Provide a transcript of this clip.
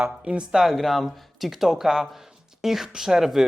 Instagram, TikToka. Ich przerwy.